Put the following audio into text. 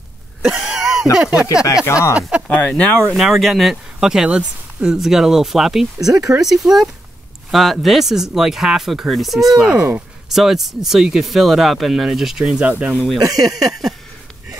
Now click it back on. All right, now we're getting it. Okay, it's got a little flappy. Is that a courtesy flap? This is like half a courtesy flap. So you could fill it up and then it just drains out down the wheel.